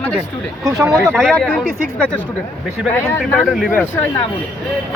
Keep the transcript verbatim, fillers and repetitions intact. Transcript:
Student. খুব সম্ভবত ভাইয়া টোয়েন্টি সিক্স ব্যাচের স্টুডেন্ট। বেশিরভাগ এখন প্রিপারেটরি লিভে আছে। না বলে।